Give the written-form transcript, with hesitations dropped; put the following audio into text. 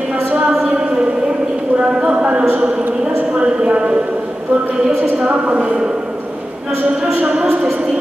Pasó haciendo el bien y curando a los oprimidos por el diablo, porque Dios estaba con él. Nosotros somos testigos.